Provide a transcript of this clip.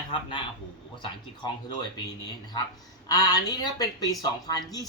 นะครับนะโอ้โหภาษาอังกฤษคล่องซะด้วยปีนี้นะครับอันนี้นะครับเป็นปี